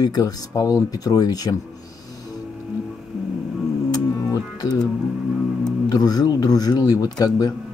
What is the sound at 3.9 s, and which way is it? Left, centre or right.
Music, left.